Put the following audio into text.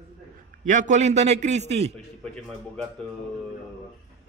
Ia colindă-ne, Cristi! Îl știi pe cel mai bogat.